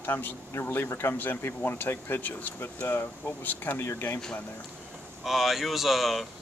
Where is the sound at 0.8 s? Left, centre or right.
Left.